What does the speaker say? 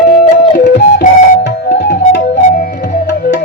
(no speech)